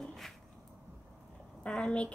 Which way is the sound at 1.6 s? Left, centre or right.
Centre.